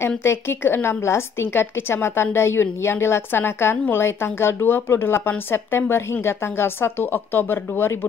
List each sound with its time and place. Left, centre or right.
0.2 s a woman's voice: left